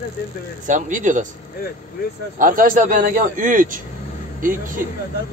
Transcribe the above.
Sen videodasın. Evet. Burayı sen Arkadaşlar ben Egemen 3 2.